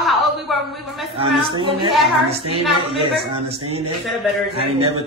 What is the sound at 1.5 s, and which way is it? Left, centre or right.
Speech, centre.